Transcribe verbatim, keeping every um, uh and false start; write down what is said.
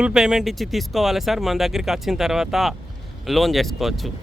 Full payment ఇచ్చి తీసుకోవాలి sir. మన దగ్గరికి వచ్చిన తర్వాత లోన్ చేసుకోవచ్చు.